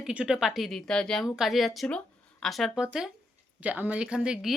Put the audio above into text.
কিছুটা পাঠিয়ে দিই। তা জামাইবাবু কাজে যাচ্ছিলো, আসার পথে এখান থেকে গিয়ে।